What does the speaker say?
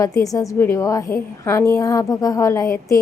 सुरुवातीचाच video आहे आणि हा बघा हॉल आहे ते.